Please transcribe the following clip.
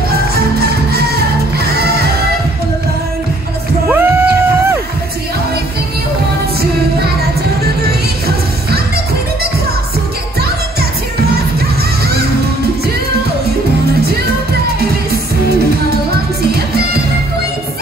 All alone on a throne. The only thing you wanna do, and I don't agree, 'cause I'm the queen of the castle. Get down and dirty right. All you wanna do, baby, sing along to your favorite queen.